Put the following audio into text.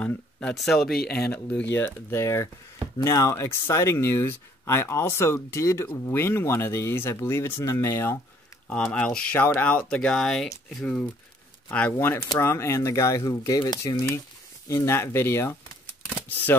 That's Celebi and Lugia there. Now, exciting news. I also did win one of these. I believe it's in the mail. I'll shout out the guy who I won it from and the guy who gave it to me in that video. So.